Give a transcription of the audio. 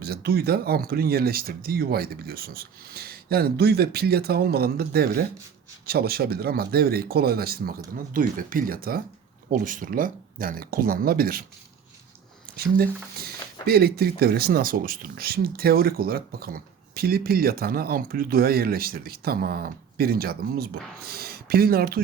Bize. Duy da ampulün yerleştirdiği yuvaydı biliyorsunuz. Yani duy ve pil yatağı olmadan da devre çalışabilir ama devreyi kolaylaştırmak adına duy ve pil yatağı yani kullanılabilir. Şimdi bir elektrik devresi nasıl oluşturulur? Şimdi teorik olarak bakalım. Pili pil yatağına, ampulü duya yerleştirdik. Tamam. Birinci adımımız bu. Pilin artı